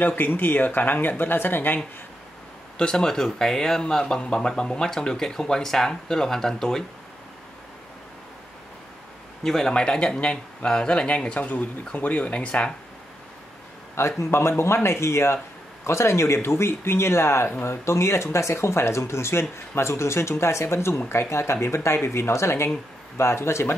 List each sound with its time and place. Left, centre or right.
0.0 s speech: left
2.8 s speech: centre
9.4 s speech: centre
13.9 s speech: left